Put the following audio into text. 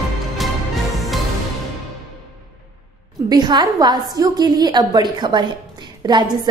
बिहार वासियों के लिए अब बड़ी खबर है। राज्य